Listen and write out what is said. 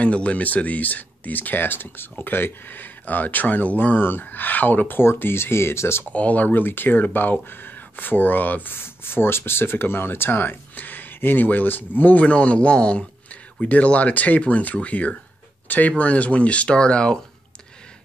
The limits of these castings, okay? Trying to learn how to port these heads. That's all I really cared about for a specific amount of time. Anyway, let's moving on along. We did a lot of tapering through here. Tapering is when you start out.